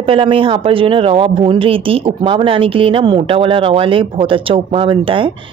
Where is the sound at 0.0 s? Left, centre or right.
Right.